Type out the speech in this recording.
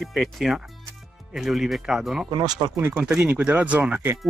Si pettina e le olive cadono. Conosco alcuni contadini qui della zona che